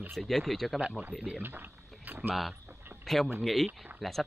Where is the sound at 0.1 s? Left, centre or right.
Centre.